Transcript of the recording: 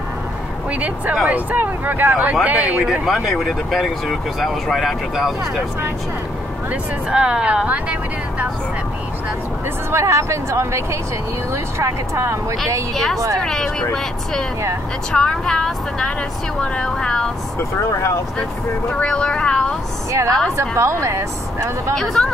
We did so much stuff, we forgot what day. Monday we did the petting zoo because that was right after Thousand Steps Beach. This is Monday we did a Thousand Step Beach. That's what. This is what happens on vacation. You lose track of time, what day you did what. Yesterday we went to the Charmed House, the 90210 house, the Thriller House. The Thriller House. Yeah, that was a bonus. That was a bonus. It was on